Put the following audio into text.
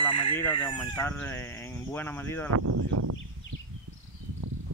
La medida de aumentar en buena medida la producción.